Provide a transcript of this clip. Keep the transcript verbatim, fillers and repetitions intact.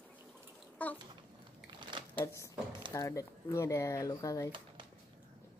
Let's start it. Ini ada luka, guys.